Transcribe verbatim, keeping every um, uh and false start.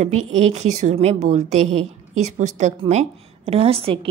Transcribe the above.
सभी एक ही सुर में बोलते हैं। इस पुस्तक में रहस्य के।